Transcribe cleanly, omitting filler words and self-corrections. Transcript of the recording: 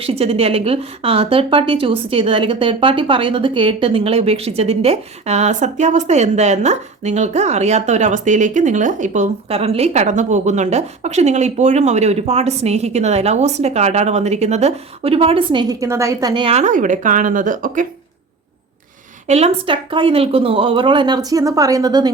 ഉപേക്ഷിച്ചതിന്റെ അല്ലെങ്കിൽ third party choose ചെയ്തത് അല്ലെങ്കിൽ തേർഡ് പാർട്ടി പറയുന്നത് കേട്ട് നിങ്ങളെ ഉപേക്ഷിച്ചതിന്റെ സത്യാവസ്ഥ എന്തായെന്ന് നിങ്ങൾക്ക് അറിയാത്ത ഒരവസ്ഥയിലേക്ക് നിങ്ങൾ ഇപ്പോൾ കറന്റ്ലി കടന്നു പോകുന്നുണ്ട്. പക്ഷെ നിങ്ങൾ ഇപ്പോഴും അവരെ ഒരുപാട് സ്നേഹിക്കുന്നതായി, ലവേഴ്സിന്റെ കാർഡാണ് വന്നിരിക്കുന്നത്, ഒരുപാട് സ്നേഹിക്കുന്നതായി തന്നെയാണ് ഇവിടെ കാണുന്നത്. ഓക്കെ, എല്ലാം സ്റ്റക്കായി നിൽക്കുന്നു. ഓവറോൾ എനർജി എന്ന് പറയുന്നത്.